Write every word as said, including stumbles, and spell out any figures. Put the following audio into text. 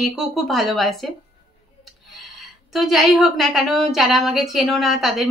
মেয়েকেও খুব ভালোবাসে। তো যাই হোক না কেন, যারা আমাকে চেনো না তাদের।